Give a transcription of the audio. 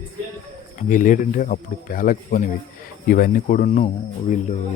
వీళ్ళు ఏంటంటే అప్పుడు పేలకపోనివి ఇవన్నీ కూడాను వీళ్ళు.